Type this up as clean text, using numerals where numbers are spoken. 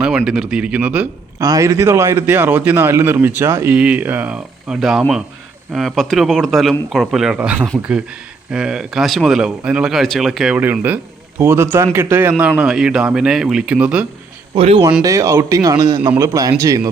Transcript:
വണ്ടി നിർത്തിയിരിക്കുന്നത്. 1964 നിർമ്മിച്ച ഈ ഡാം 10 രൂപ കൊടുത്താലും കുഴപ്പമില്ല കേട്ടോ, നമുക്ക് കാശ് മുതലാവും. അതിനുള്ള കാഴ്ചകളൊക്കെ എവിടെയുണ്ട്. ഭൂതത്താൻകെട്ട് എന്നാണ് ഈ ഡാമിനെ വിളിക്കുന്നത്. ഒരു one day outing ആണ് നമ്മൾ പ്ലാൻ ചെയ്യുന്നത്.